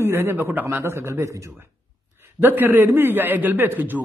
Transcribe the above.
Yidhahdeen bay ku dhaqmaan dadka galbeedka jooga, dadka reer miyiga ee galbeedka jooga.